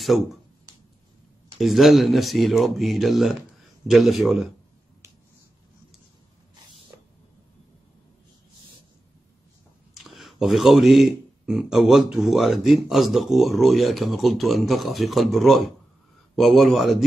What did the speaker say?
الثوب، إذلالا لنفسه لربه جل في علاه. وفي قوله أولته على الدين أصدق الرؤيا كما قلت أن تقع في قلب الرائي، وأوله على الدين.